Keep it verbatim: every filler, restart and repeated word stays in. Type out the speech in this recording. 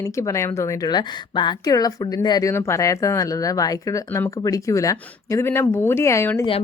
എനിക്ക് പറയാൻ തോന്നിയിട്ടുള്ളത്. ബാക്കിയുള്ള ഫുഡിന്റെ കാര്യമൊന്നും പറയാത്തത് നല്ലത്, വായിക്ക് നമുക്ക് പിടിക്കൂല. ഇത് പിന്നെ ഭൂരി ആയതുകൊണ്ട് ഞാൻ.